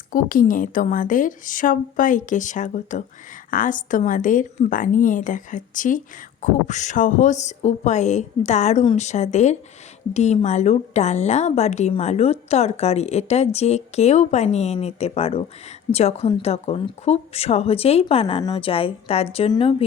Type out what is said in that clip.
কুকিংয়ে তোমাদের সবাইকে স্বাগত। আজ তোমাদের বানিয়ে দেখাচ্ছি খুব সহজ উপায়ে দারুণ স্বাদের ডিম আলুর ডালনা বা ডিম আলুর তরকারি। এটা যে কেউ বানিয়ে নিতে পারো, যখন তখন খুব সহজেই বানানো যায়। তার জন্য।